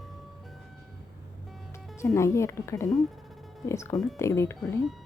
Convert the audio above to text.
ಚೆನ್ನಾಗಿ ಎರಡು ಕಡೆಯೂ ಬೇಯಿಸ್ಕೊಂಡು ತೆಗೆದಿಟ್ಕೊಳ್ಳಿ.